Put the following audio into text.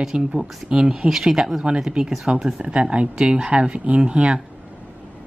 Books in history. That was one of the biggest folders that I do have in here.